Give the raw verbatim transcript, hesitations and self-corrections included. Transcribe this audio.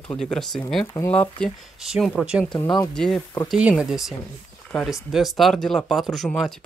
De grăsime în lapte și un procent înalt de proteină de asemenea, care dă start de la patru jumate.